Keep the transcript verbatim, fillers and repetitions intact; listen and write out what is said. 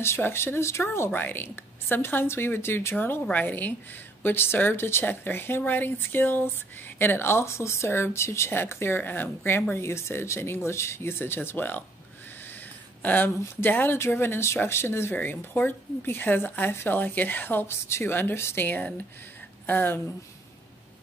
Instruction is journal writing. Sometimes we would do journal writing, which served to check their handwriting skills, and it also served to check their um, grammar usage and English usage as well. Um, data-driven instruction is very important because I feel like it helps to understand um,